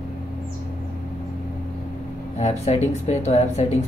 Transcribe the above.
App settings पे। तो app settings.